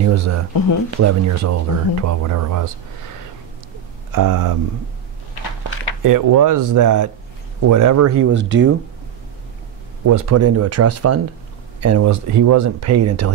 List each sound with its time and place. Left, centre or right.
0.0 s speech: right
4.1 s speech: right
6.0 s speech: right
10.0 s speech: right